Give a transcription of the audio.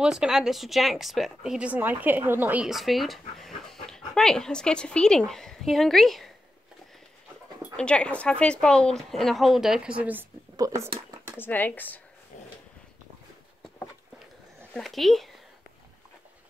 I was going to add this to Jack's, but he doesn't like it. He'll not eat his food. Right, let's get to feeding. You hungry? And Jack has to have his bowl in a holder because of his legs. Lucky.